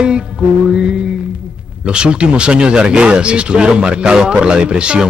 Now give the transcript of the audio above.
Los últimos años de Arguedas estuvieron marcados por la depresión.